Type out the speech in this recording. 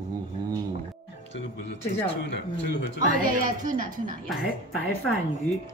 这个不是这叫 tuna，这个和这个 Oh yeah, tuna, tuna. 白饭鱼。